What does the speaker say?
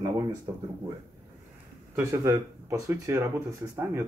Одного места в другое. То есть это, по сути, работа с листами.